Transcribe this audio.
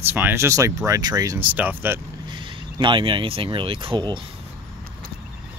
It's fine. It's just like bread trays and stuff that not even anything really cool.